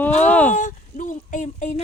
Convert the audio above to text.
เออดูไอ้